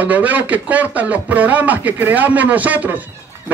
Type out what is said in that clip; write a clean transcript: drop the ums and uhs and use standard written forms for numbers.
Cuando veo que cortan los programas que creamos nosotros,